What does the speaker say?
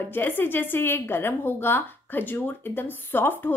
जैसे जैसे ये गर्म होगा खजूर एकदम सॉफ्ट हो।